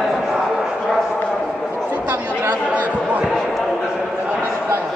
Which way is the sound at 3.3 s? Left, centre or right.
Centre.